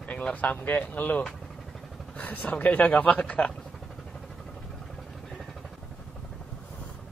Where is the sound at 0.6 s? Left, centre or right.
Left.